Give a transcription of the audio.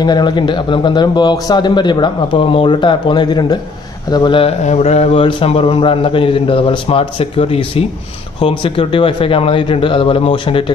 കാര്യങ്ങളൊക്കെ ഉണ്ട്. അപ്പോൾ നമുക്ക് എന്തായാലും ബോക്സ് ആദ്യം പരിചയപ്പെടാം. അപ്പോൾ മുകളിൽ ടാപ്പോ എന്ന് എഴുതിയിട്ടുണ്ട്. അതേപോലെ ഇവിടെ world's number 1 brand എന്നൊക്കെ എഴുതിയിട്ടുണ്ട്. അതുപോലെ smart secure easy home security WiFi camera എഴുതിയിട്ടുണ്ട്. അതുപോലെ മോഷൻ.